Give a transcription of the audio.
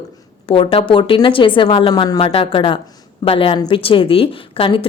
పోటా పోటీన చేసేవాళ్ళం అనమాట అక్కడ. భలే అనిపించేది. కానీ.